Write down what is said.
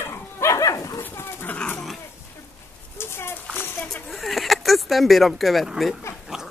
Hát ezt nem bírom követni.